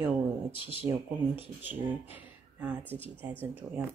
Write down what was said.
幼儿其实有过敏体质，那自己再斟酌要。